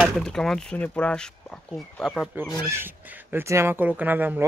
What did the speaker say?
Pentru că am adus un iepuraș acum aproape o lună și îl țineam acolo că n-aveam loc.